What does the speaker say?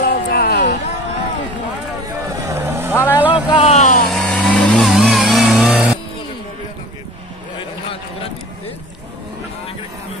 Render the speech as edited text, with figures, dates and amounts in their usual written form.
¡Dale, loca!